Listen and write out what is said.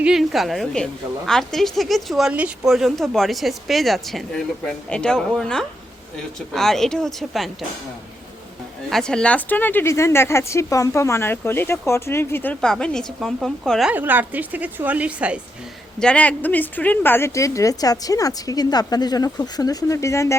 Green colour, okay. Green colour. 38 থেকে 44 পর্যন্ত body size পেয়ে যাচ্ছেন। এই হলো প্যান্ট। এটা ওড়না। এই হচ্ছে প্যান্ট। আর এটা হচ্ছে প্যান্টটা। হ্যাঁ। আচ্ছা, লাস্ট ওয়ান একটা ডিজাইন দেখাচ্ছি, পমপম আনারকলি। এটা কটনের ভিতরে পাবেন, নিচে পমপম করা। এগুলো 38 থেকে 44 সাইজ। যারা একদম স্টুডেন্ট বাজেটে ড্রেস চাচ্ছেন, আজকে কিন্তু আপনাদের জন্য খুব সুন্দর সুন্দর ডিজাইন।